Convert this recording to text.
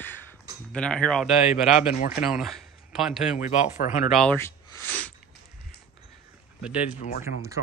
Been out here all day, but I've been working on a pontoon we bought for $100. But Daddy's been working on the car.